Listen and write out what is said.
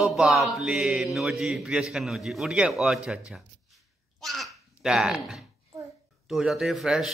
बाप ले नोजी, प्रियश का नोजी उठ गया। अच्छा अच्छा, तो हो जाते हैं फ्रेश।